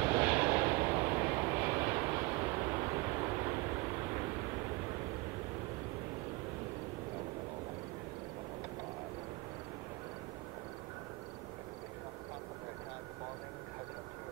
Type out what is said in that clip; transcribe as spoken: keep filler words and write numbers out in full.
(no speech)